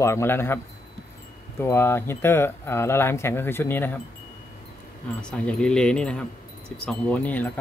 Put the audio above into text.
บอร์ดมาแล้วนะครับ ตัวฮีเตอร์ละลายน้ำแข็งก็คือชุดนี้นะครับ สั่งจากรีเลย์นี่นะครับ 12 โวลต์นี่แล้วก็